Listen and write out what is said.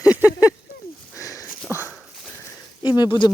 І ми будемо.